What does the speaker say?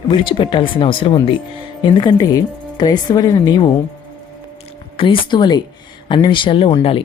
విడిచిపెట్టాల్సిన అవసరం ఉంది. ఎందుకంటే క్రైస్తవుడైన నీవు క్రీస్తు వలె అన్ని విషయాల్లో ఉండాలి.